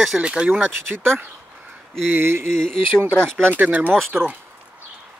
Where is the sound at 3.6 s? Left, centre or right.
Right.